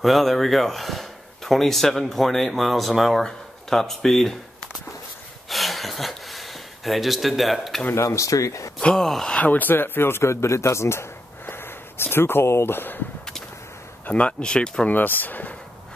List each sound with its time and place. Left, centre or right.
0.0 s speech: centre
5.5 s a sound: centre
7.9 s speech: left
9.0 s speech: centre
9.4 s speech: left
10.2 s a man's voice: left
11.4 s a sound: left
14.0 s speech: left
14.9 s speech: left